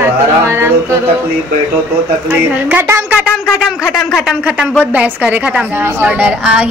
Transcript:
आराम करो तो तकलीफ, बैठो तो तकलीफ। खत्म खत्म खत्म खत्म खत्म खत्म, बहुत बहस करे, खत्म। ऑर्डर आ।